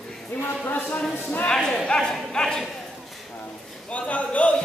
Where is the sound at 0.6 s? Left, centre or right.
Left.